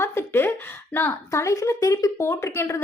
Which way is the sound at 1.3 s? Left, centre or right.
Left.